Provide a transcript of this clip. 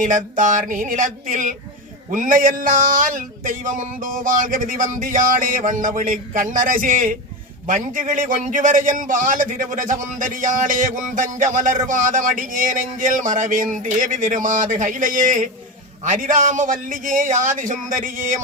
நிலத்தார் நீ நிலத்தில் உன்னையெல்லால் தெய்வமுண்டோ வாழ்க விதி வந்தியாளே வண்ணவிழி கண்ணரசே வஞ்சுகிளி கொஞ்சுவரையன் பால திரிபுர சமுந்தரியாளே உன் தஞ்ச மலர் வாதமடியே நெஞ்சில் மறவேன் தேவி திருமாது கைலையே அரிராம வல்லியே யாதி சுந்தரியே.